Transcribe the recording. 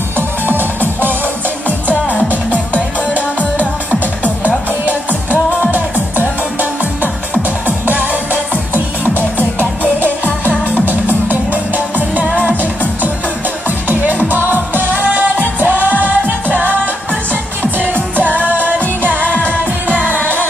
โอ้จินนี่จ้านี่นะใครมารอมารอพวกเราก็อยากจะขอได้เจอเธอมามามามา นานนานสักทีได้เจอกันเฮเฮฮาฮา ยังไม่นานมานะฉันดูดูดูเขียนมองมานะเธอนะเธอเพราะฉันคิดถึงเธอนี่นานี่นา